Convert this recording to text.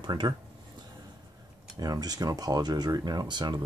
Printer. And I'm just going to apologize right now. The sound of